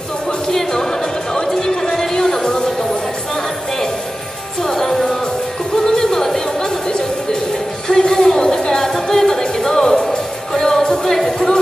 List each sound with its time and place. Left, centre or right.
0.5 s music: centre
4.6 s music: centre
7.9 s a sound: centre
9.1 s music: centre